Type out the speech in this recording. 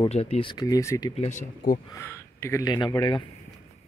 जाती है। इसके लिए सिटी प्लस आपको टिकट लेना पड़ेगा।